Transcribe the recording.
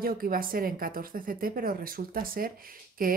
Yo que iba a ser en 14CT, pero resulta ser que